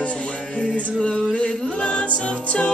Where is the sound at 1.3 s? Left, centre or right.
Left.